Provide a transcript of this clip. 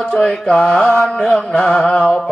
จ้วยกั๋นเนืองนาว ป